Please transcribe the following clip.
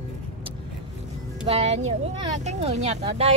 Và những cái người Nhật ở đây.